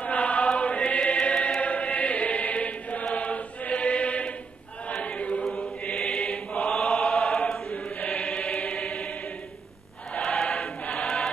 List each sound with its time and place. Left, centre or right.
0.0 s chant: left
5.0 s choir: left
5.9 s choir: centre
6.2 s mantra: left
6.7 s chant: centre
7.7 s chant: left
8.2 s choir: centre
10.5 s choir: centre